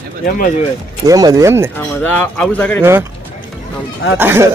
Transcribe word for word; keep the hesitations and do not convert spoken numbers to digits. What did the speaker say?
એમ જ હોય. એમ જ એમ ને? આમ જ આ- આવું સાકડી. હા.